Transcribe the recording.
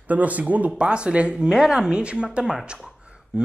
Então, meu segundo passo ele é meramente matemático.